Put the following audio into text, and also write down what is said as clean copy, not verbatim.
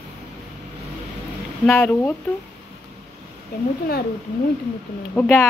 Naruto. Tem muito Naruto, muito, muito Naruto. O